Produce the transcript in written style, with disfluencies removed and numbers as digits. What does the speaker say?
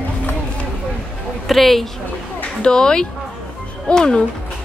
3, 2, 1.